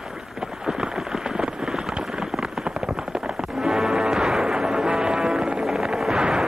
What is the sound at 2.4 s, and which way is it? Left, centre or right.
Music, centre.